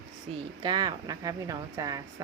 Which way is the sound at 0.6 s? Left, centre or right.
Centre.